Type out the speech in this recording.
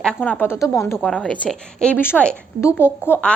এখন আপাতত বন্ধ করা হয়েছে। এই বিষয়ে দুপক্ষ।